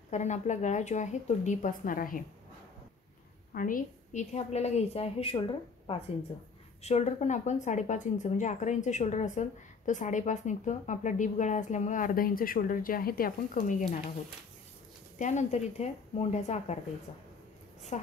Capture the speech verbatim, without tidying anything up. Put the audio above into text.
कारण आपला गळा जो आहे तो डीप असणार आहे. आणि इथे आपल्याला घ्यायचा आहे शोल्डर पाच इंच. शोल्डर पण आपण साडेपाच इंच म्हणजे अकरा इंच शोल्डर असेल तर साडेपाच निघतं. आपला डीप गळा असल्यामुळे अर्धा इंच शोल्डर जे आहे ते आपण कमी घेणार आहोत. त्यानंतर इथे मोंढ्याचा आकार द्यायचा. सहा.